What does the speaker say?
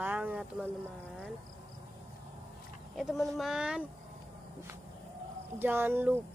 Ya teman-teman. Ya teman-teman, jangan lupa.